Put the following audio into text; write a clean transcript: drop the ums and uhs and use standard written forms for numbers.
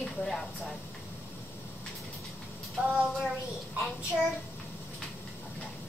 Put it outside. Where we entered. Okay.